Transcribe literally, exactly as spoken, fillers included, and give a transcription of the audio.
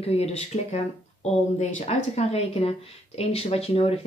Kun je dus klikken om deze uit te gaan rekenen. Het enige wat je nodig